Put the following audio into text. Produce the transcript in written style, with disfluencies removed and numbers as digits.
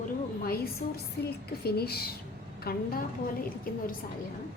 ഒരു Mysore silk finish കണ്ടാ പോലെ ഇരിക്കുന്ന ഒരു സാരിയാണ്.